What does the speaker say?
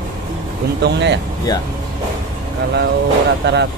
Untungnya ya? Iya. Kalau rata-rata.